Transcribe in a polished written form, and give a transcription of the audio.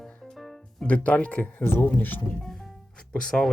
Детальки зовнішні вписали.